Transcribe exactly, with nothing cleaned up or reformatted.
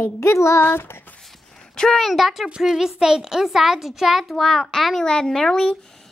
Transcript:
Good luck. Troy and Doctor Pruvy stayed inside to chat while Amy led Merrily.